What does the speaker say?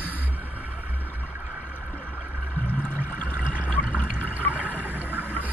(no speech)